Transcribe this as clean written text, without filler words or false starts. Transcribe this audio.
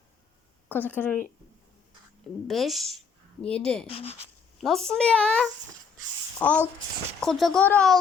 Kategori 5 7. Nasıl ya? Alt kategori.